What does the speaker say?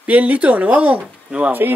Bien, ¿listo? ¿Nos vamos? Nos vamos.